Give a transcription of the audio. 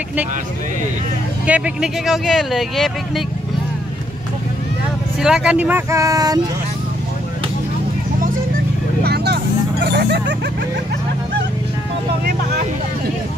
Piknik. Ke pikniknya kau gele, piknik. Silakan dimakan. Ngomong sini, Pak Anto. Ngomongnya Pak Anto.